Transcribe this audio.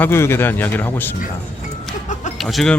사교육에 대한 이야기를 하고 있습니다. 지금.